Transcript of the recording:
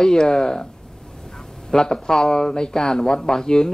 លទ្ធផលនៃការអនុវត្តរបស់យើង។